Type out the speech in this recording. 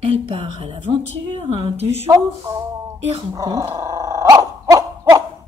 Elle part à l'aventure du jour et rencontre.